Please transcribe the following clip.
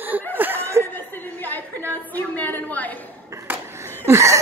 Power vested in me, I pronounce you man and wife.